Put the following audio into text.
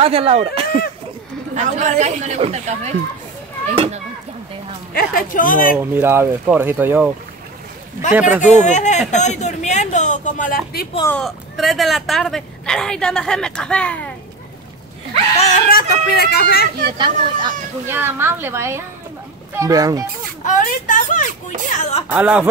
Gracias, Laura. A Chover casi no le gusta el café. Este Chover. No, mira, pobrecito yo. Siempre sufro. A veces estoy durmiendo como a las tipo 3 de la tarde. Ay, anda, hacerme café. Cada rato pide café. Y de tan cuñada amable, va ella. Vean. Ahorita voy, cuñado. A la